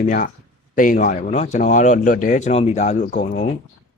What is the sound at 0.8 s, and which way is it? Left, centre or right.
Speech, left.